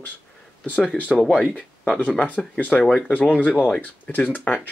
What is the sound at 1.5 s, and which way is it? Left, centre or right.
Speech, left.